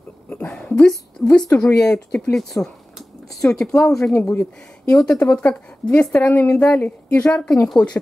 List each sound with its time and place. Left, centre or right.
0.7 s a woman's voice: centre
4.1 s speech: left
4.9 s a woman's voice: centre
6.3 s a woman's voice: left
6.6 s a woman's voice: centre